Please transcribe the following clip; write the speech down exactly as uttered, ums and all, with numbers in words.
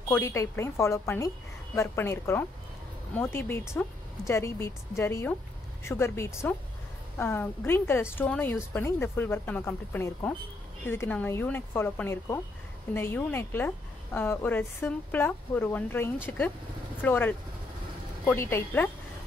கொடி டைப்லையும் ஃபாலோ பண்ணி ஒர்க் பண்ணியிருக்கிறோம். மோத்தி பீட்ஸும் zari beads ஜரியும் sugar பீட்ஸும் green colour ஸ்டோனும் use பண்ணி இந்த ஃபுல் ஒர்க் நம்ம கம்ப்ளீட் பண்ணியிருக்கோம். இதுக்கு நாங்கள் யூனெக் ஃபாலோ பண்ணியிருக்கோம். இந்த யூனெக்கில் ஒரு சிம்பிளாக ஒரு ஒன்றரை இன்ச்சுக்கு ஃப்ளோரல் கொடி டைப்பில்.